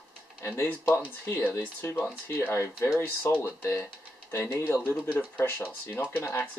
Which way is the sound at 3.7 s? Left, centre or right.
Left.